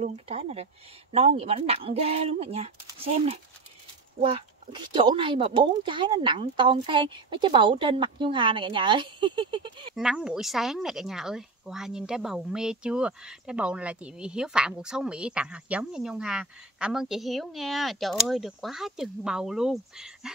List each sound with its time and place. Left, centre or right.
0.0 s speech: centre
9.9 s a woman's voice: centre